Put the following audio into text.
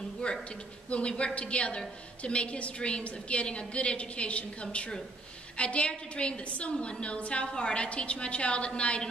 When we work together to make his dreams of getting a good education come true. I dare to dream that someone knows how hard I teach my child at night in